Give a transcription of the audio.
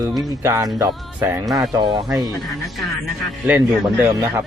วิธีการ drop แสงหน้าจอให้ สถานการณ์นะคะ เล่นอยู่เหมือนเดิมนะครับ